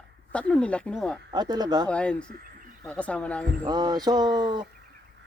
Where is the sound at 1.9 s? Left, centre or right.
Centre.